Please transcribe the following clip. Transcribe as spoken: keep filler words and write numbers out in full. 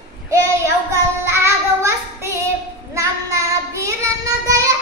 ಏ ಯೌಗಲ್ಲಾಗ ವಸ್ತಿ ನನ್ನ ಬೀರನ ದಯ.